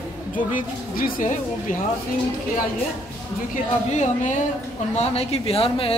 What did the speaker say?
जो भी दृश्य है वो बिहार से ही उठ के आई है, जो कि अभी हमें अनुमान है कि बिहार में।